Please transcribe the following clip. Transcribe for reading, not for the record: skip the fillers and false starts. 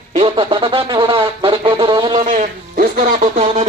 ఈ యొక్క పథకాన్ని కూడా మరి కొద్ది రోజుల్లోనే తీసుకురాబోతా ఉన్నది.